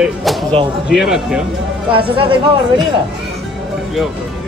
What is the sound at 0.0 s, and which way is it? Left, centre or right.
A man's voice, centre.